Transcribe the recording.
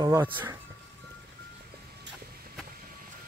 Vaca.